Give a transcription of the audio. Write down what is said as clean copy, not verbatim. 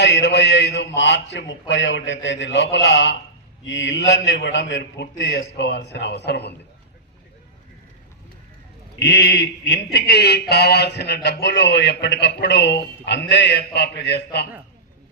25 మార్చి 31 తేదీ లోపల ఈ ఇళ్ళన్నీ కూడా మీరు పూర్తి చేసుకోవాల్సిన అవసరం ఉంది. ఈ ఇంటికి కావాల్సిన డబ్బులు ఎప్పటికప్పుడు అందే ఏర్పాట్లు చేస్తాం.